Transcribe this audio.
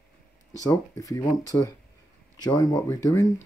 So if you want to join what we're doing,